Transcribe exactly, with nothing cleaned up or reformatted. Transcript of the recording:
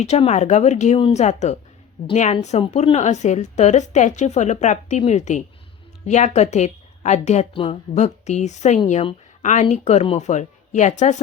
च्या मार्गावर घेऊन जातं. ज्ञान संपूर्ण असेल तरच त्याचे फलप्राप्ती मिळते. या कथेत अध्यात्म, भक्ती, संयम आणि कर्मफळ याचा.